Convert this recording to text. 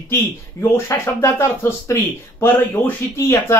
योषा शब्दाचा अर्थ स्त्री, पर योषिती याचा.